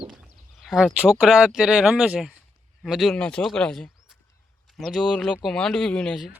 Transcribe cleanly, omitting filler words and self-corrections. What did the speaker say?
હા, છોકરા અત્યારે રમે છે, મજૂરના છોકરા છે. મજૂર લોકો માંડવી વીણે છે.